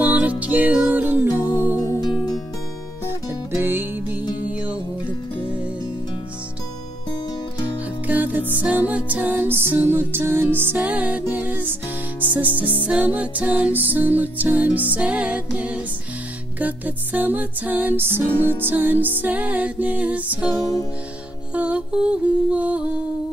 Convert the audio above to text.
Wanted you to know that, baby, you're the best. I've got that summertime, summertime sadness. Summertime, summertime sadness. Got that summertime, summertime sadness. Oh, oh, oh.